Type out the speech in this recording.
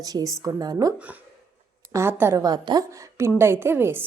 చేసుకున్నాను. ఆ తర్వాత పిండి అయితే వేసుకున్నాను.